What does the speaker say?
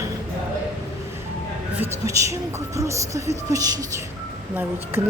Відпочинку просто відпочить. Навіть книги.